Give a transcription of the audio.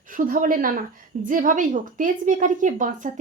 সুধা বলে, না না, যেভাবেই হোক তেজ বেকারিকে বাঁচাতে।